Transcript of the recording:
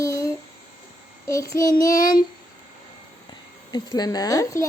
Eklenen Eklenen.